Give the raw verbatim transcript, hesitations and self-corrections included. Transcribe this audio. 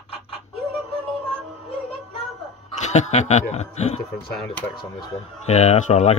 Yeah, there's different sound effects on this one. Yeah, that's what I like.